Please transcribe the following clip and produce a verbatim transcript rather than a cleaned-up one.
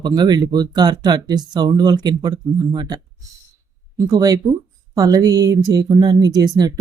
కోపంగా వెళ్ళిపోతుంది. Car start చేసి సౌండ్ వాళ్ళకి వినపడుతుంది అనమాట. ఇంకోవైపు పల్లవి ఏం చేయకుండా అన్ని చేసినట్టు.